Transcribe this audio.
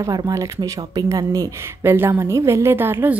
Varamahalakshmi shopping అన్నీ వెళ్దామని. వెళ్ళే దారిలో.